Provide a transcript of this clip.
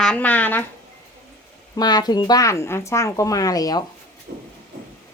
านมานะ มาถึงบ้านอ่ะช่างก็มาแล้ว